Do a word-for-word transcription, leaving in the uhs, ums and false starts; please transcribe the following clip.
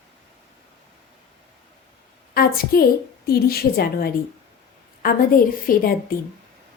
আজকে তিরিশে জানুয়ারি, আমাদের ফেরার দিন।